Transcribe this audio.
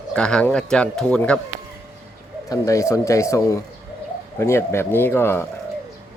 กระหังอาจารย์ทูลครับ ท่านใดสนใจทรง พระเนียดแบบนี้ก็